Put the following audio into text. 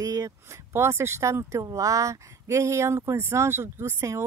Possa estar no teu lar, guerreando com os anjos do Senhor.